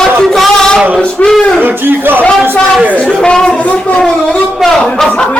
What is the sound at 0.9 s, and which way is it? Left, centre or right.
Speech, centre.